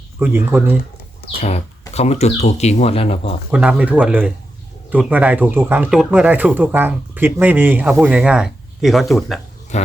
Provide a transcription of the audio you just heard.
ผู้หญิงคนนี้ ครับเขามาจุดถูกกี่งวดแล้วนะพ่อ คนนับไม่ถ้วนเลย จุดเมื่อใดถูกทุกครั้ง จุดเมื่อใดถูกทุกครั้ง ผิดไม่มีเอาพูดง่ายๆ ที่เขาจุดน่ะ